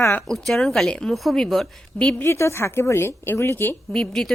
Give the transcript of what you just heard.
উচ্চারণকালে মুখবিবর বিবৃত থাকে বলে এগুলিকে বিবৃত।